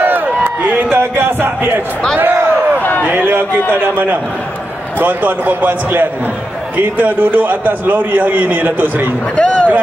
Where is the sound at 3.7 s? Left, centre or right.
Right.